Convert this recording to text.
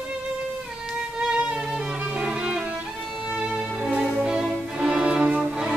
(no speech)